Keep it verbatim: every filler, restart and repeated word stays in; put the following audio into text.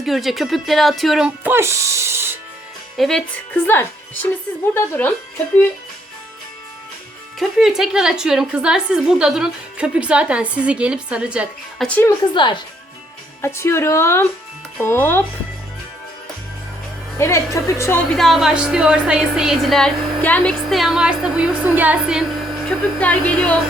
Özgürce köpükleri atıyorum. Foş. Evet kızlar, şimdi siz burada durun. Köpüğü Köpüğü tekrar açıyorum kızlar. Siz burada durun. Köpük zaten sizi gelip saracak. Açayım mı kızlar? Açıyorum. Hop. Evet, köpük şov bir daha başlıyor sayın seyirciler. Gelmek isteyen varsa buyursun gelsin. Köpükler geliyor.